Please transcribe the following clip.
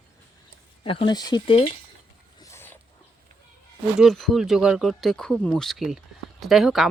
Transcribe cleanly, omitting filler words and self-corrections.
এখন শীতে পুজোর ফুল জোগাড় করতে খুব মুশকিল। তো যাই হোক।